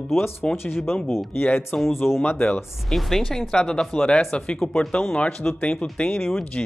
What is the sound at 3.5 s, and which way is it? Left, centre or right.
Speech, centre.